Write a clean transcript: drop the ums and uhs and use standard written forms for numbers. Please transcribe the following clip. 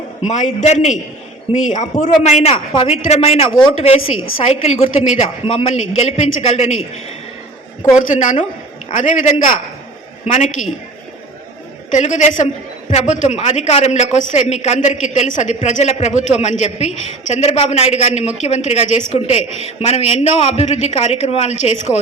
మా ఇద్దరిని మీ అపూర్వమైన పవిత్రమైన ఓటు వేసి సైకిల్ గుర్తు మీద మమ్మల్ని గెలిపించగలరని కోరుతున్నాను. అదేవిధంగా మనకి తెలుగుదేశం ప్రభుత్వం అధికారంలోకి వస్తే మీకు అందరికీ తెలుసు, అది ప్రజల ప్రభుత్వం అని చెప్పి చంద్రబాబు నాయుడు గారిని ముఖ్యమంత్రిగా చేసుకుంటే మనం ఎన్నో అభివృద్ధి కార్యక్రమాలు చేసుకోవచ్చు.